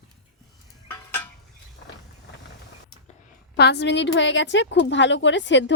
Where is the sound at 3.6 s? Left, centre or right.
Left.